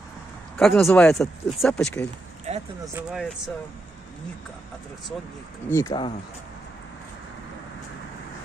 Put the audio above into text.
Как называется? Цепочка или? Это называется Ника, аттракцион Ника. Ника, ага.